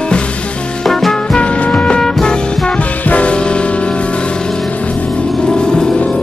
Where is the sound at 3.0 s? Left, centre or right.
Left.